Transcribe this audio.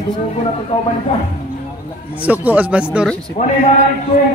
Dumugo na itong kauban ka. Suko as pastor. Wala mga igsoon.